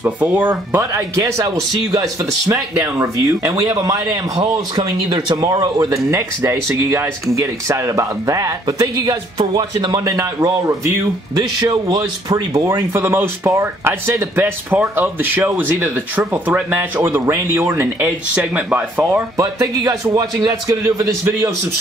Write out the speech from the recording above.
Before. But I guess I will see you guys for the SmackDown review, and we have a My Damn Hauls coming either tomorrow or the next day, so you guys can get excited about that. But thank you guys for watching the Monday Night Raw review. This show was pretty boring for the most part. I'd say the best part of the show was either the triple threat match or the Randy Orton and Edge segment by far. But thank you guys for watching. That's going to do it for this video. Subscribe.